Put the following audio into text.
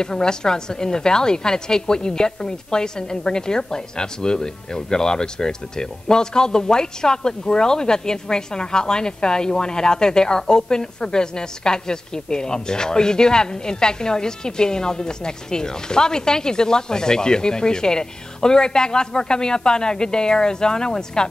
Different restaurants in the valley. You kind of take what you get from each place and bring it to your place. Absolutely. And we've got a lot of experience at the table. Well, it's called the White Chocolate Grill. We've got the information on our hotline if you want to head out there. They are open for business. Scott, just keep eating. I'm sorry. But you do have, in fact, you know what, just keep eating and I'll do this next tease. Yeah, Bobby, thank you. Good luck with it. Thank you. We appreciate it. We'll be right back. Lots more coming up on Good Day Arizona when Scott